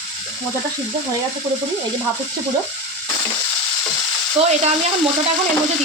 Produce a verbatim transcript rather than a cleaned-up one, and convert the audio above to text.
মোচাটা সিদ্ধ হয়ে গেছে পুরোপুরি, এই যে ভাপ হচ্ছে পুরো। তো এটা আমি এখন মোচাটা এখন এর মধ্যে।